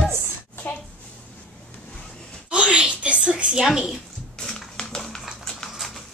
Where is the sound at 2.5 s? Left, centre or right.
Right.